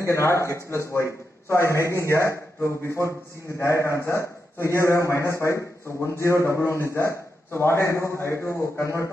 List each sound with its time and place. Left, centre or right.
0.0 s a man's voice: left